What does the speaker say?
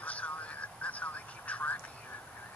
That's how they keep track of you.